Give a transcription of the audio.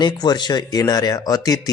अनेक वर्ष येणाऱ्या अतिथी.